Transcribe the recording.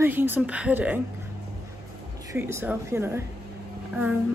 Making some pudding. Treat yourself, you know.